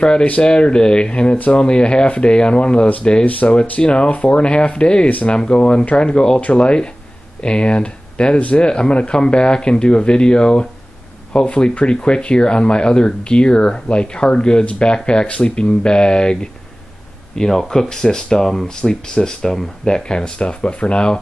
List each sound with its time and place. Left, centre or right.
0.0 s speech: left
3.3 s speech: left
3.8 s speech: left
5.4 s speech: left
8.4 s speech: left
8.6 s speech: left
11.4 s speech: left; by 18.7 s centre
18.8 s speech: left